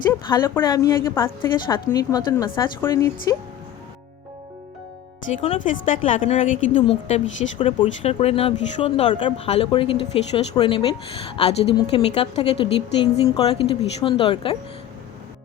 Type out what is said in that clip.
যে ভালো করে আমি আগে 5 থেকে 7 মিনিট মতন ম্যাসাজ করে নিচ্ছি। যে কোনো ফেস প্যাক লাগানোর আগে কিন্তু মুখটা বিশেষ করে পরিষ্কার করে নেওয়া ভীষণ দরকার। ভালো করে কিন্তু ফেস ওয়াশ করে নেবেন। আর যদি মুখে মেকআপ থাকে তো ডিপ ক্লিনজিং করা কিন্তু ভীষণ দরকার।